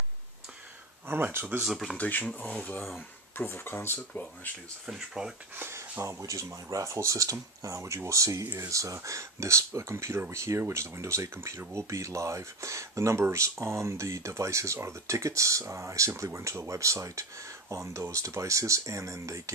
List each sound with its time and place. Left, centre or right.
1.0 s speech: right
1.6 s speech: centre
2.0 s speech: left
5.2 s speech: centre
5.6 s speech: right